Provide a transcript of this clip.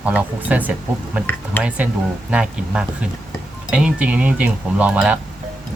พอเราคลุกเส้นเสร็จปุ๊บมันจะทำให้เส้นดูน่ากินมากขึ้น อันนี้จริงๆอันนี้จริงๆผมลองมาแล้ว